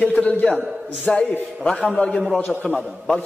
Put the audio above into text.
Keltirilgan zaif raqamlarga murojaat qilmadim. Balki.